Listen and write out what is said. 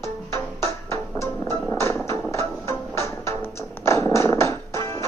(no speech)